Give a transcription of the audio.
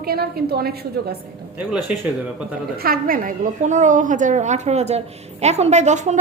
কেনার কিন্তু অনেক সুযোগ আছে। এগুলো শেষ হয়ে যাবে তাড়াতাড়ি। থাকবে না এগুলো, 15,000 18,000 এখন ভাই 10-15।